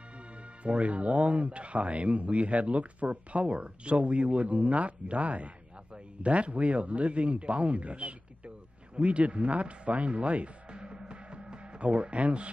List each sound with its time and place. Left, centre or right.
0.7 s speech: right